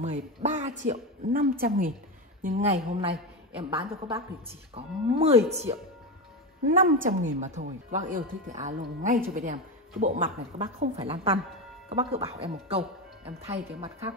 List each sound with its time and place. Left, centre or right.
0.0 s a woman's voice: right